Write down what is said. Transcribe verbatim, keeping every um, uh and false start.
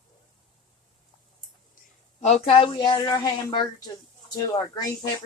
Okay, we added our hamburger to, to our green pepper.